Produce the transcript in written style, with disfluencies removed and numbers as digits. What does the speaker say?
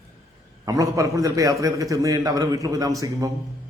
നമ്മളൊക്കെ പലപ്പോഴും ചിലപ്പോൾ യാത്ര ചെയ്തൊക്കെ ചെന്ന് കഴിഞ്ഞിട്ട് അവരെ വീട്ടിൽ പോയി താമസിക്കുമ്പം